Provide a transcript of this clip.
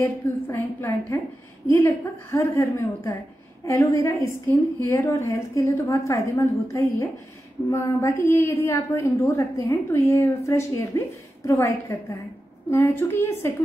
Air purifying plant है। ये लगभग हर घर में होता है। Aloe vera skin, hair और हेल्थ के लिए तो बहुत फ़ायदेमंद होता ही है। बाकी ये यदि आप इंडोर रखते हैं तो ये फ्रेश एयर भी प्रोवाइड करता है। चूँकि ये।